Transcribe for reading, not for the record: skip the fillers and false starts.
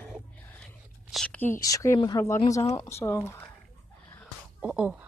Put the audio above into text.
Screaming her lungs out, so. Uh-oh.